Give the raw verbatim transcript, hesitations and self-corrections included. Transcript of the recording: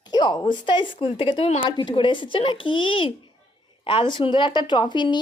কি অবস্থা, স্কুল থেকে তুমি মারপিট করে এসেছো না কি? এত সুন্দর একটা ট্রফি নিয়ে।